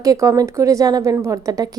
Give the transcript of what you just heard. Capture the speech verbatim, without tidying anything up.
Comment করে জানাবেন ভর্তাটা কি।